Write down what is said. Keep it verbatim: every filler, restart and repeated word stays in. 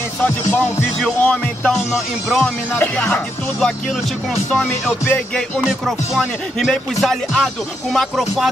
Só de pão vive o homem, então não embrome. Na terra que tudo aquilo te consome. Eu peguei o microfone, rimei pros aliados com macrofone.